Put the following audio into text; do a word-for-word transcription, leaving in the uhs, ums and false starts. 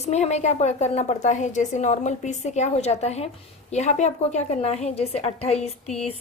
इसमें हमें क्या करना पड़ता है, जैसे नॉर्मल पीस से क्या हो जाता है, यहाँ पे आपको क्या करना है, जैसे अट्ठाईस, तीस।